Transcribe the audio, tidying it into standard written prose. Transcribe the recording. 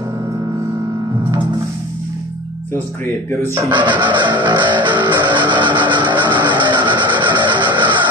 First grade, первое сочинение.